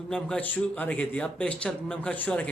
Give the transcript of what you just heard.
Bilmem kaç şu hareketi yap, 5 çarpı bilmem kaç şu hareketi.